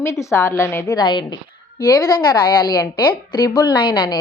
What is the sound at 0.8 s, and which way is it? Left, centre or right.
A woman's voice, left.